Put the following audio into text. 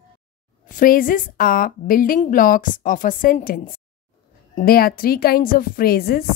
Phrases are building blocks of a sentence. There are three kinds of phrases.